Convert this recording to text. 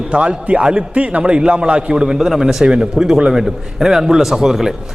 தாழ்த்தி அழுத்தி நம்மளை இல்லாமலாக்கிவிடும் என்பதை நம்ம என்ன செய்ய வேண்டும், புரிந்து கொள்ள வேண்டும். எனவே அன்புள்ள சகோதரர்களே,